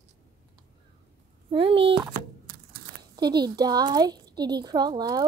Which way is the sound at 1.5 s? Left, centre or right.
Right.